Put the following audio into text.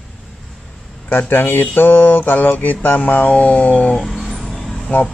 Kadang itu kalau kita mau ngopi.